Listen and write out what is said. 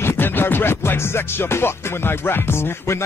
And direct like sex, you're fucked when I raps. When I